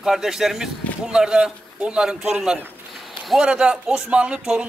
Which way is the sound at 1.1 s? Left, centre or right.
Centre.